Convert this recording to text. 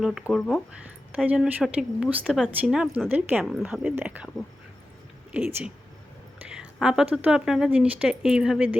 করব, তাই জন্য সঠিক বুঝতে পারছি না আপনাদের কেমনভাবে দেখাবো। এই যে আপাতত আপনারা জিনিসটা এইভাবে।